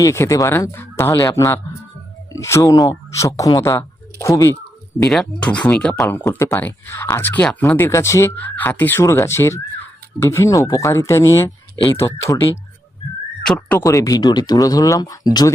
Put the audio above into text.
খেতে পারেন, তাহলে আপনার যৌন সক্ষমতা খুবই বিরাট ভূমিকা পালন করতে পারে। আজকে আপনাদের কাছে হাতিসুর গাছের বিভিন্ন উপকারিতা নিয়ে এই তথ্যটি ছোট্ট করে ভিডিওটি তুলে ধরলাম। যদি